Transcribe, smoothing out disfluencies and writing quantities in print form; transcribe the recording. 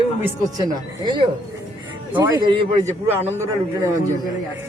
Miss করছে না, ঠিক আছে? সবাই বেরিয়ে পড়েছে পুরো আনন্দটা লুটে নেওয়ার জন্য।